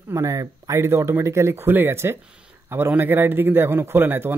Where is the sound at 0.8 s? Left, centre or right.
Right.